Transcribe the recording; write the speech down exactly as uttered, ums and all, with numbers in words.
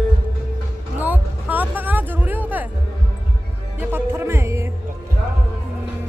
No, हाथ लगाना जरूरी होता है। ये पत्थर में है ये।